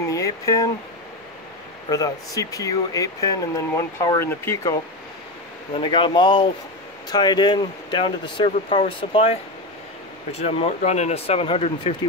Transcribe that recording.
The 8-pin, or the CPU 8-pin, and then one power in the Pico. And then I got them all tied in down to the server power supply, which I'm running a 750